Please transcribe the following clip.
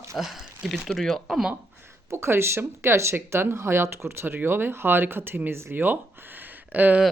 Gibi duruyor ama bu karışım gerçekten hayat kurtarıyor ve harika temizliyor.